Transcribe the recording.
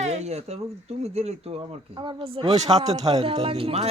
তুমি দিলে তো আমার কি। ওই সাথে থাকেন তাহলে।